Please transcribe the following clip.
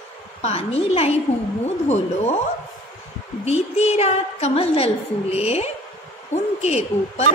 पानी लाई हूँ मुंह धो लो। बीती रात कमल दल फूले, उनके ऊपर।